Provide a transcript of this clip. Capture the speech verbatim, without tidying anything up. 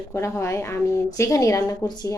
করা হয়। আমি যেখানেই রান্না করছি।